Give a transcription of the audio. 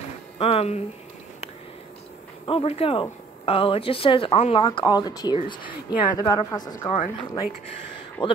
Oh, where'd it go? Oh, it just says unlock all the tiers. Yeah, the battle pass is gone. Like, well, the